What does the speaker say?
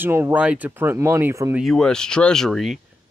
Right to print money from the U.S. Treasury.